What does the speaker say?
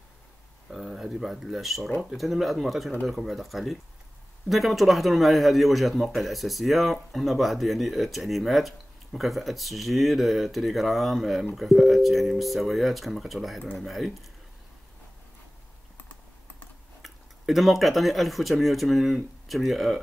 هذه بعض الشروط. إذا من المعطيات نعود لكم بعد قليل. إذا كما تلاحظون معي هذه واجهة الموقع الأساسية. هنا بعض يعني التعليمات، مكافأة تسجيل، تليجرام، مكافأة يعني مستويات كما تلاحظون معي. إذا الموقع عطاني 1088.